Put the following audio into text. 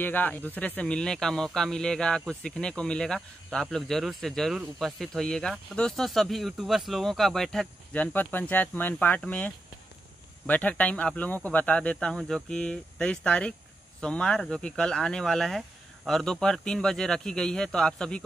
एक दूसरे से मिलने का मौका मिलेगा, कुछ सीखने को मिलेगा, तो आप लोग ज़रूर से ज़रूर उपस्थित होइएगा। तो दोस्तों सभी यूट्यूबर्स लोगों का बैठक जनपद पंचायत मैनपाट में बैठक टाइम आप लोगों को बता देता हूं, जो कि 23 तारीख सोमवार, जो कि कल आने वाला है और दोपहर 3 बजे रखी गई है। तो आप सभी को।